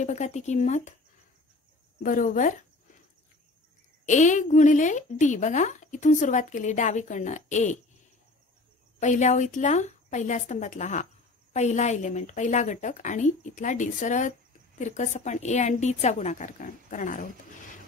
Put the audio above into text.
बघा ती किंमत बरोबर ए गुणिले डी. बघा, इथून सुरुवात केली डावीकडनं, ए पहिल्या ओळीतला पहिल्या स्तंभातला हा पहिला एलिमेंट, पहिला घटक आणि इथला डी. सरळ तिरकस आपण ए आणि डी चा गुणाकार करणार आहोत.